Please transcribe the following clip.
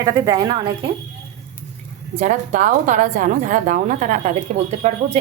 এটাতে দেয় না অনেকে, যারা দাও তারা জানো, যারা দাও না তাদেরকে বলতে পারবো যে।